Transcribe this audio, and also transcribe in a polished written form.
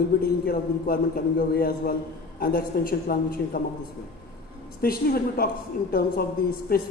We'll be taking care of the requirement coming your way as well, and the expansion plan which can come up this way. Especially when we talk in terms of the specific.